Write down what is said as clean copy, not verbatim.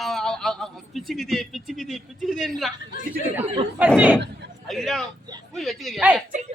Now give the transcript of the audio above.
பிச்சுக்குது பிச்சுக்குது பிச்சுக்குதுன்றான். பசி. அதுதான் போய் வச்சுக்கிறியா? ஏய்.